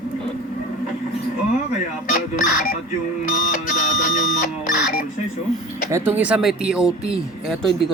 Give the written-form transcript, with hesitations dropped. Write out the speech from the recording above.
Ah, kaya pala doon dapat yung mga dada yung mga oversize, oh. Etong isa may TOT. Eto hindi ko